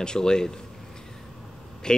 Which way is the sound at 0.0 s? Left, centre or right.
Left.